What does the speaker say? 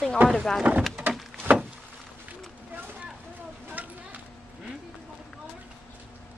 Odd about it. Fill that little tub yet? Hmm? See the hold water?